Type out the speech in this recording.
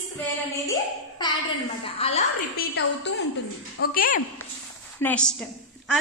Square అనేది pattern అనమాట. అలా రిపీట్ అవుతూ ఉంటుంది. Okay, next.